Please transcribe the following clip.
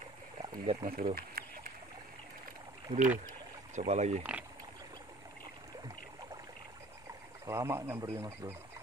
Kaget Mas Bro. Udah, coba lagi. Lama nyampernya Mas Bro.